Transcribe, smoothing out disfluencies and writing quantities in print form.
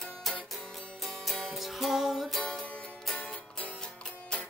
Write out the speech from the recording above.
It's hard.